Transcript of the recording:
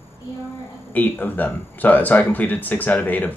8 of them. So I completed 6 out of 8 of